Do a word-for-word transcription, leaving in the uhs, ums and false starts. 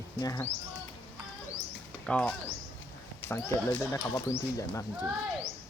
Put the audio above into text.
เนี่ยฮะ ก็ สังเกตเลยด้วยนะครับว่าพื้นที่ใหญ่มากจริงๆ